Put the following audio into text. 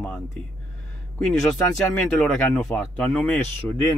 Quindi sostanzialmente loro che hanno fatto? Hanno messo dentro